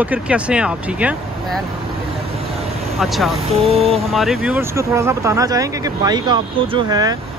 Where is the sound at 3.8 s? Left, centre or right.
Centre.